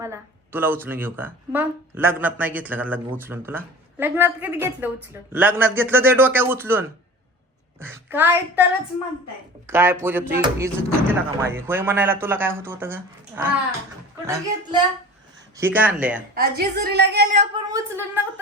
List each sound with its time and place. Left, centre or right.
0.0 s speech: centre
9.6 s speech: centre
16.3 s a woman's voice: right; by 18.2 s centre